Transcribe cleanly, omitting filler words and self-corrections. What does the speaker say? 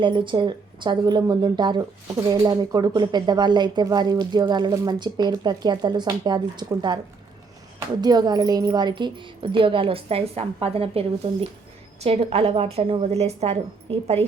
పిల్లలు చదువులో ముందుంటారు. ఒకవేళ మీ కొడుకులు పెద్దవాళ్ళు అయితే వారి ఉద్యోగాలలో మంచి పేరు ప్రఖ్యాతలు సంపాదించుకుంటారు. ఉద్యోగాలు లేని వారికి ఉద్యోగాలు వస్తాయి. సంపాదన పెరుగుతుంది. చెడు అలవాట్లను వదిలేస్తారు. ఈ.